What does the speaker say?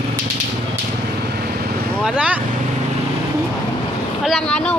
Wala. Walang ano,